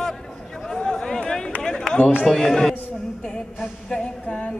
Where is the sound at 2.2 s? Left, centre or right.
Centre.